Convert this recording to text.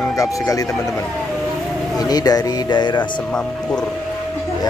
Lengkap sekali teman-teman. Ini dari daerah Semampur ya.